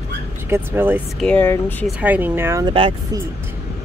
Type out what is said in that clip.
She gets really scared and she's hiding now in the back seat.